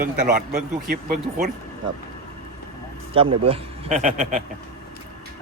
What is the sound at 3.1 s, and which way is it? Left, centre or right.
A man's voice, centre.